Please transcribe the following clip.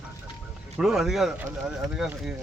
ఇప్పుడు అది కాదు, అది కాదు.